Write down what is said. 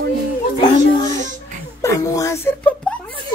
Vamos a ser papás.